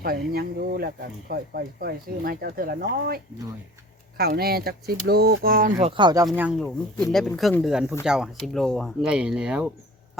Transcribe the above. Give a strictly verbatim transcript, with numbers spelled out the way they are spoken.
ข่อยมันยังอยู่แล้วก็ค่อยค่อยค่อยซื้อมาให้เจ้าเทื่อละน้อย โดย ข้าวแน่จักสิบโลก่อนพวกข้าวเจ้ามันยังอยู่มันกินได้เป็นครึ่งเดือนพุ่นเจ้าสิบโลอะ ได้แล้ว.